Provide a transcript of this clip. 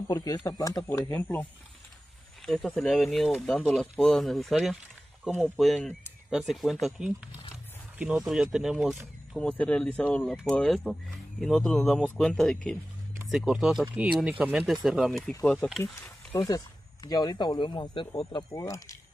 Porque esta planta, por ejemplo, esta se le ha venido dando las podas necesarias. Como pueden darse cuenta aquí, aquí nosotros ya tenemos cómo se ha realizado la poda de esto, y nosotros nos damos cuenta de que se cortó hasta aquí y únicamente se ramificó hasta aquí. Entonces ya ahorita volvemos a hacer otra poda.